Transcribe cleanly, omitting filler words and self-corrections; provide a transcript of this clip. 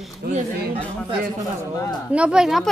Sí, es una broma. No, pues no, pues.